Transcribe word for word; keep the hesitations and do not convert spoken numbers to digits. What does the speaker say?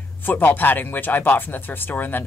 Football padding, which I bought from the thrift store and then